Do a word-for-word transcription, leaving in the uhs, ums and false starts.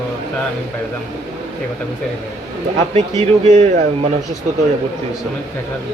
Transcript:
Sir, আমি বাইরে যাবো, সে কথা বুঝে রেখে। তো আপনি কি রোগে আহ, মানে অসুস্থতা হয়ে ভর্তি হয়েছেন? আমি প্রেশার।